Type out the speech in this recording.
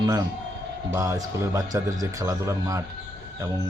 উন্নয়ন বা স্কুলের বাচ্চাদের যে খেলাধুলার মাঠ এবং।